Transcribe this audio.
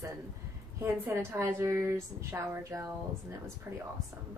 And hand sanitizers and shower gels, and it was pretty awesome.